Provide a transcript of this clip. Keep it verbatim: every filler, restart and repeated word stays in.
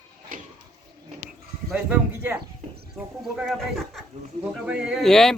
મહેશભાઈ ઊંઘી ગયા. ચોખ્ખું બોકા ભાઈ, બોકાભાઈ. એ.